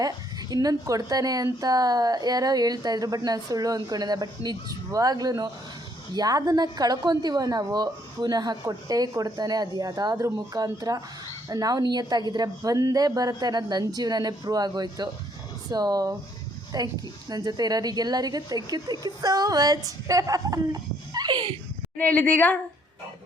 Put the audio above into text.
ಇನ್ನೊಂದು ಕೊಡ್ತಾನೆ ಅಂತ ಯಾರೋ ಹೇಳ್ತಾಯಿದ್ರು, ಬಟ್ ನಾನು ಸುಳ್ಳು ಅಂದ್ಕೊಂಡಿದ್ದೆ. ಬಟ್ ನಿಜವಾಗ್ಲೂ ಯಾವುದನ್ನು ಕಳ್ಕೊತೀವೋ ನಾವು, ಪುನಃ ಕೊಟ್ಟೇ ಕೊಡ್ತಾನೆ. ಅದು ಯಾವುದಾದ್ರೂ ಮುಖಾಂತರ ನಾವು ನಿಯತ್ತಾಗಿದ್ದರೆ ಬಂದೇ ಬರುತ್ತೆ ಅನ್ನೋದು ನನ್ನ ಜೀವನನೇ ಪ್ರೂವ್ ಆಗೋಯ್ತು. So thank you, ನನ್ನ ಜೊತೆ ಇರೋರಿಗೆಲ್ಲರಿಗೂ thank you, thank you so much. ಏನು ಹೇಳಿದೀಗ?